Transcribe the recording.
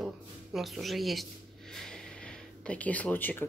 У нас уже есть такие случаи,